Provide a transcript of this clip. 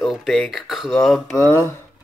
Big Club.